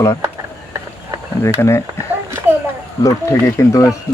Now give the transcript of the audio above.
যেখানে লোড থেকে কিন্তু।